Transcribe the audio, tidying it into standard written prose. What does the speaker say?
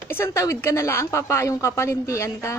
Isang tawid ka na lang, papayong ka, palintian ka.